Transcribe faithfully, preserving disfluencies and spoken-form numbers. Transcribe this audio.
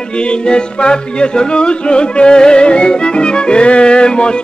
Έλληνες πάπιες λούζουνται και.